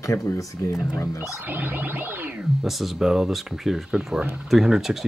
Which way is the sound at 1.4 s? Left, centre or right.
Right.